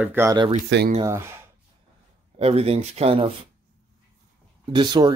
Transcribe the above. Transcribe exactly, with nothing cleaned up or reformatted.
I've got everything, uh, everything's kind of disorganized.